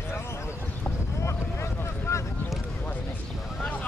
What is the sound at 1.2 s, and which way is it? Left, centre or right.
Vehicle, left.